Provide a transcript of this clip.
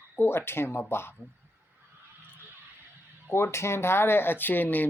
ကိုအထင်မပါဘူး။ကိုထင်ထားတဲ့အခြေအနေ။